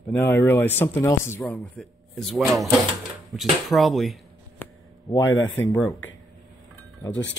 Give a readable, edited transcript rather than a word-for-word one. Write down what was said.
But now I realize something else is wrong with it as well, which is probably why that thing broke. I'll just